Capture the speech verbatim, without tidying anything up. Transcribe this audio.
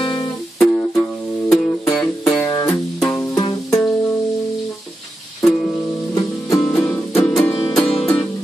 (no speech)